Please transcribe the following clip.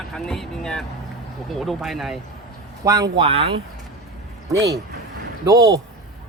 คันนี้เป็นไงโอ้โห ดูภายใน กว้างขวาง นี่ ดู